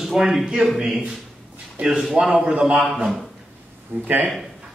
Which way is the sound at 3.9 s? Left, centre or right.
Right.